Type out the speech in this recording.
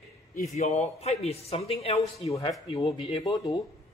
If your pipe is something else, you will be able to